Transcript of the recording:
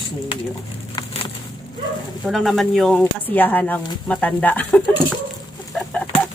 Ninyo. Ito lang naman yung kasiyahan ng matanda.